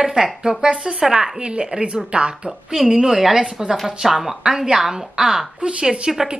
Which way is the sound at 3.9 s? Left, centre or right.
Centre.